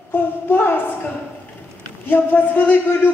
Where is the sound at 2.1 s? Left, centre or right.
Left.